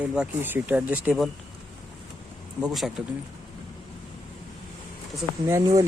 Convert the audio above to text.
बाकी seat adjustable बघू शकता तुम्ही. तसंच मॅन्युअल.